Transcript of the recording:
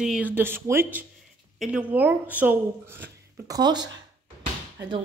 The switch in the world. So because I don't.